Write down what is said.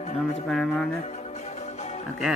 Okay.